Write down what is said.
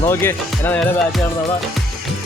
നോക്കിയേ, എന്നെ നേരെ ബാക്ക് കാണുന്ന അവിടെ.